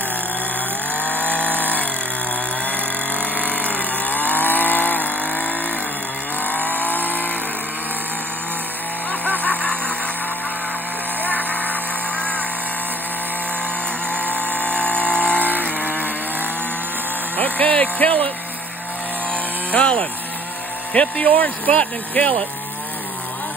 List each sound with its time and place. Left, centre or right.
1.0 s a sound: left
2.6 s chainsaw: left
6.4 s vehicle: left
9.2 s a sound: left
9.6 s a sound: left
11.2 s vehicle: left
14.2 s vehicle: left
15.6 s chainsaw: left
17.4 s vehicle: left
17.9 s music: left
19.3 s chainsaw: left
20.9 s speech: left